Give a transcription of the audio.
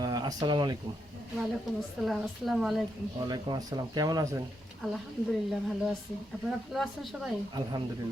আসসালামু আলাইকুম। ওয়ালাইকুম আসসালাম। আসসালামু আলাইকুম। ওয়ালাইকুম আসসালাম। কেমন আছেন? আলহামদুলিল্লাহ ভালো আছি। আপনারা ভালো আছেন সবাই? আলহামদুলিল্লাহ।